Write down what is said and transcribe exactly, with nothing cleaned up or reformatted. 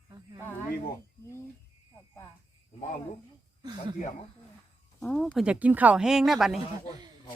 มีบ่ มี ป่า มาเอาดู ไปเที่ยวมั้ง อ๋อเพิ่นอยากกินข้าวแห้งนะบัดนี้